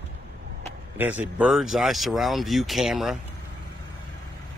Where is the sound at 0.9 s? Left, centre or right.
Centre.